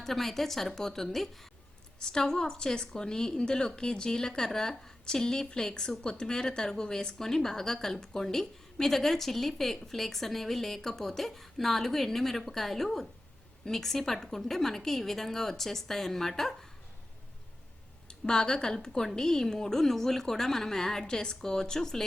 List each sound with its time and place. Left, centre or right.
0.0 s a woman's voice: centre
2.1 s a woman's voice: centre
18.1 s a woman's voice: centre